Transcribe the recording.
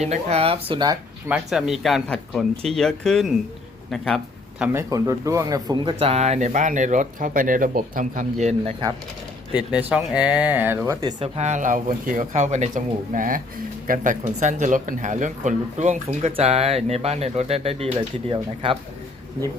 นะครับสุนัขมักจะมีการผัดขนที่เยอะขึ้นนะครับทำให้ขนหลุดร่วงเนี่ยฟุ้งกระจายในบ้านในรถเข้าไปในระบบทำความเย็นนะครับ ติดในช่องแอร์หรือว่าติดเสื้อผ้าเราบางทีก็เข้าไปในจมูกนะ การตัดขนสั้นจะลดปัญหาเรื่องขนหลุดร่วงฟุ้งกระจายในบ้านในรถได้ดีเลยทีเดียวนะครับ นี่